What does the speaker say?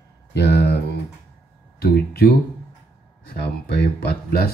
Yang 7 sampai 14.